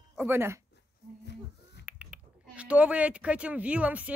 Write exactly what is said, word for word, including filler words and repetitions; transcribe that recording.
Оба-на. Что вы к этим вилам все?